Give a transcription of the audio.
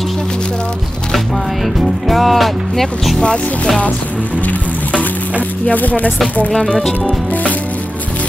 Ćeš nekom terasu. My God. Nekog ćeš baciti u terasu. Ja bukvalno ne smijem pogledam, znači.